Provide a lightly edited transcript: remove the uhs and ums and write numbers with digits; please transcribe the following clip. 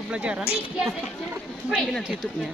Pelajaran. Ini nanti YouTube-nya.